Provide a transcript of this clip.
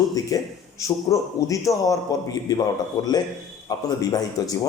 দিকে শুক্র উদিত হওয়ার পর বিবাহটা করলে আপনাদের বিবাহিত জীবন।